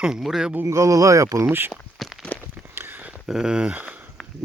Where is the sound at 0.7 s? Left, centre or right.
Right.